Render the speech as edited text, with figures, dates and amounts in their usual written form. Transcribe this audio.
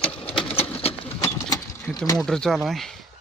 इथं मोटर चालू आहे.